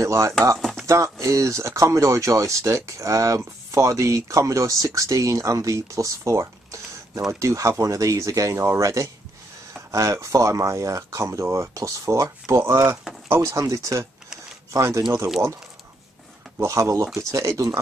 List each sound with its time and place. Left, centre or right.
0.0 s speech: right
0.6 s a sound: centre
0.8 s speech: right
16.6 s speech: right